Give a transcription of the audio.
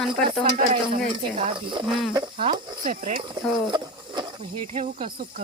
छान परतवून परतवून घ्यायचं. आधी? हा, सेपरेट. हो. हे ठेवू का सुक्क?